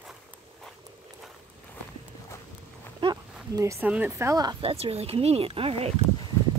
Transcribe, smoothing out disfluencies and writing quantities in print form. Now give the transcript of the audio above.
Oh, and there's some that fell off. That's really convenient. All right.